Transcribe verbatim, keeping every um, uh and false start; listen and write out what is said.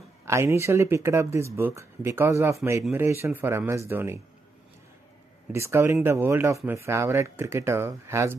I initially picked up this book because of my admiration for M S Dhoni. Discovering the world of my favorite cricketer has